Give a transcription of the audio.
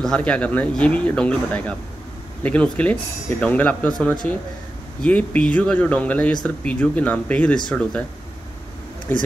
सुधार क्या करना है ये भी डोंगल बताएगा आपको, लेकिन उसके लिए ये डोंगल आपके पास होना चाहिए। ये पीजीओ का जो डोंगल है ये सिर्फ पीजीओ के नाम पे ही रजिस्टर्ड होता है। इसे।